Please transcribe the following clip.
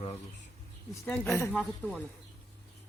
Razı olsun. İşten geldin, hak ettin onu.